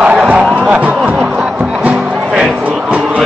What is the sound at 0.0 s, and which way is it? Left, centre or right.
Music, right.